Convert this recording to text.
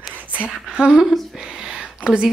Será? Inclusive,